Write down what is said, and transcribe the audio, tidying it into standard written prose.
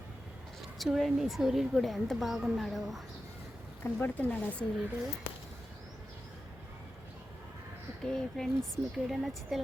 చూడండి, సూర్యుడు కూడా ఎంత బాగున్నాడో, కనపడుతున్నాడా సూర్యుడు? ఓకే ఫ్రెండ్స్, మీకు వీడియో నచ్చితే.